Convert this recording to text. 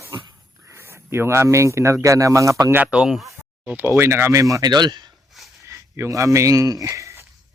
Yung aming kinarga na mga panggatong. So, pauwi na kami, mga idol. Yung aming